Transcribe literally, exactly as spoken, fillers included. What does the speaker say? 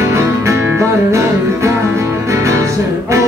La-da-da-da-da. Said, oh.